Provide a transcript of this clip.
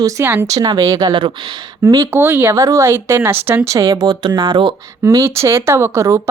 చూసి అంచనా వేయగలరు. మీకు ఎవరు అయితే నష్టం చేయబోతున్నారో మీ చేత ఒక రూపాయి.